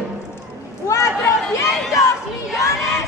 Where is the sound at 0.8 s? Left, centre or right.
Left.